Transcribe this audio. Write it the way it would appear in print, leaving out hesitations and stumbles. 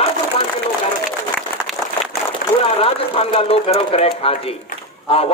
राजस्थान के लोग गर्व, पूरा राजस्थान का लोग गर्व करे। हाँ जी।